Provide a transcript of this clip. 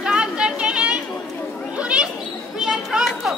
याद करते हैं टूरिस्ट प्रियंट्रॉन को।